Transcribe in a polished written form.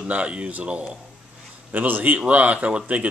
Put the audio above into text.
Not use at all. If it was a heat rock, I would think